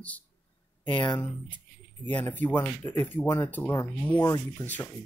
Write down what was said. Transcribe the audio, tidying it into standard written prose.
And again, if you wanted to learn more, you can certainly